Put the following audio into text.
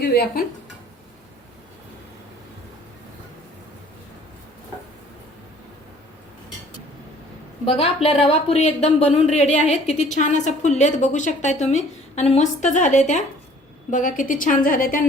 घेऊया आपण. बघा आपल्या रवापुरी एकदम बनवून रेडी आहेत. किती छान असं फुललेत बघू शकताय तुम्ही आणि मस्त झाले त्या. बघा किती छान झाले त्या.